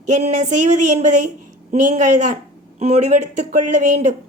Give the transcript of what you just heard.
என்ன செய்வது என்பதை நீங்கள்தான் முடிவெடுத்து கொள்ள வேண்டும்.